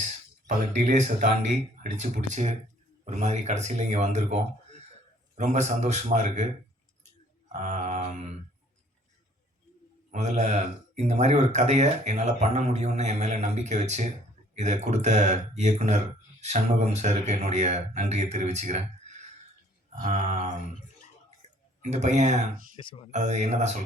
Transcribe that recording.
பல டிலேஸை தாண்டி அடித்து பிடிச்சி ஒரு மாதிரி கடைசியில் இங்கே வந்திருக்கோம். ரொம்ப சந்தோஷமாக இருக்குது. முதல்ல இந்த மாதிரி ஒரு கதையை என்னால் பண்ண முடியும்னு என் மேலே நம்பிக்கை வச்சு இதை கொடுத்த இயக்குனர் சண்முகம் சாருக்கு என்னுடைய நன்றியை தெரிவிச்சுக்கிறேன். இந்த பையன் அது என்னதான் சொல்றது.